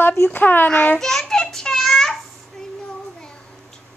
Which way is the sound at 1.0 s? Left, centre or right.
Centre.